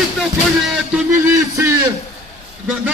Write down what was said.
Наперед до міліції.